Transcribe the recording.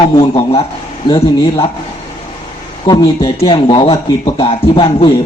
อมูลของรัฐ แล้วทีนี้รัฐ ก็มีแต่แจ้งบอกว่าปิดประกาศที่บ้านผู้ใหญ่